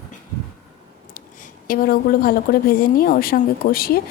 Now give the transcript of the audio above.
এবার ওগুলো ভালো করে ভেজে নিয়ে ওর সঙ্গে কষিয়ে।